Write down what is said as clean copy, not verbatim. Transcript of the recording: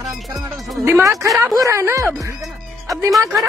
दिमाग खराब हो रहा है ना अब दिमाग खराब।